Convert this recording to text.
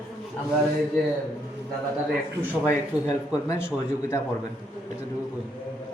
আমরা এই যে দাদাটারে একটু সবাই একটু হেল্প করবেন, সহযোগিতা করবেন, এতটুকু করি।